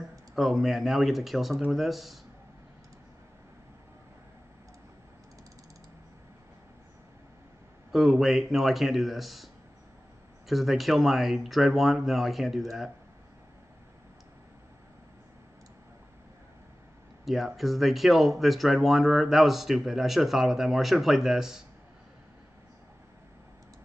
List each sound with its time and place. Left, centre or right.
0.4 s speech: centre
7.9 s speech: centre
10.5 s speech: centre
17.2 s a sound: centre
17.6 s speech: centre